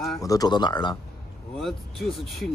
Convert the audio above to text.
我都走到哪儿了？我就是去。